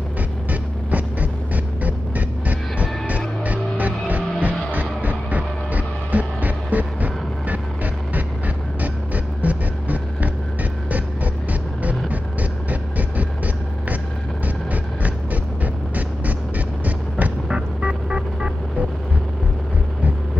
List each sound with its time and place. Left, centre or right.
0.5 s music: right
14.4 s music: right
17.5 s vehicle: right